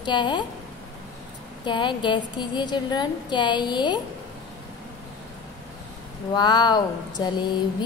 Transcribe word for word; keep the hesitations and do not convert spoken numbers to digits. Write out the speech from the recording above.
क्या है? क्या है? गैस कीजिए चिल्ड्रन, क्या है ये? वाओ, जलेबी।